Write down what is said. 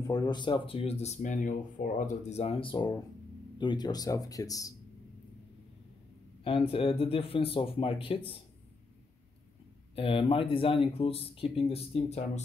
For yourself to use this manual for other designs or do-it-yourself kits. And the difference of my kit, my design includes keeping the steam.